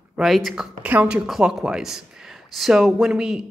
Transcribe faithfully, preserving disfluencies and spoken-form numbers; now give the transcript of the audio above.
right? Counterclockwise. So when we